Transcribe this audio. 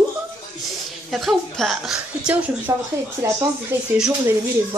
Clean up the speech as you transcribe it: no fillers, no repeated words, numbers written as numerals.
Et après on part. Et tiens, je vais vous faire montrer les petits lapins, vu que là il fait jour, vous allez mieux les voir.